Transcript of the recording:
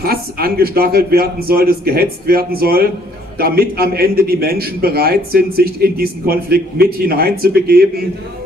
Hass angestachelt werden soll, dass gehetzt werden soll, damit am Ende die Menschen bereit sind, sich in diesen Konflikt mit hineinzubegeben.